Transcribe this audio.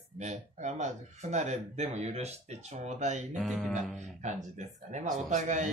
ね。だからまあ、不慣れでも許してちょうだいね、的な感じですかね。まあ、お互い。